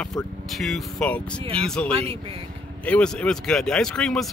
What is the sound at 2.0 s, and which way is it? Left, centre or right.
Speech, right.